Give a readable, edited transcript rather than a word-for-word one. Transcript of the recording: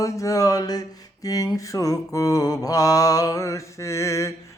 জলে কিংশুক ভাসে।